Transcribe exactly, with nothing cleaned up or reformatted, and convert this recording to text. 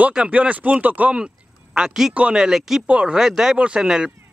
Campeones punto com, aquí con el equipo Red Devils en el